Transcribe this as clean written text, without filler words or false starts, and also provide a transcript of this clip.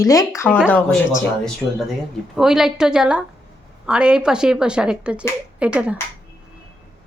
মিলে খাওয়া দাওয়া হয়েছে। রেস্টুরেন্টটা থেকে। ওই লাইটটা জ্বালা। আর এই পাশে আরেকটা, এটা না।